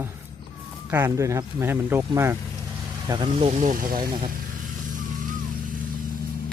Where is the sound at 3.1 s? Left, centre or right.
Centre.